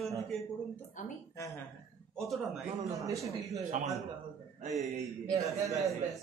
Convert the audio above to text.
দিকে করুন তো। আমি? হ্যাঁ হ্যাঁ হ্যাঁ, অতটা না, একটু বেশি টিল্ট হয়ে যাবে। সামান্য। হালকা হালকা। এই এই এই। ব্যাস, ব্যাস, ব্যাস, ব্যাস।